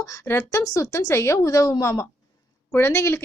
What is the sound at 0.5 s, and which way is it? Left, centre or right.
Speech, left.